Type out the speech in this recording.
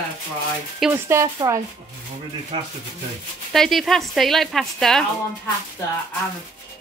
Stir fry. You want stir fry? I'm going to do pasta for tea. They do pasta. You like pasta? I want pasta and